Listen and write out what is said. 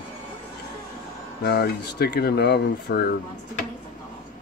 Now you stick it in the oven for